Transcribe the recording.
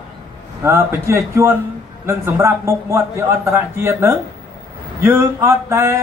ប្រជាជននិងសម្រាប់មុខមាត់ជាអន្តរជាតិហ្នឹងយើងអត់ដែល។